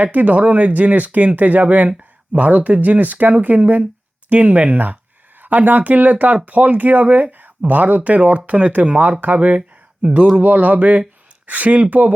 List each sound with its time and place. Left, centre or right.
0.0 s speech: right
9.6 s speech: right
10.3 s speech: right